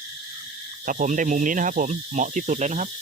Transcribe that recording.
ครับผมได้มุมนี้นะครับ ผมเหมาะที่สุดแล้วนะครับ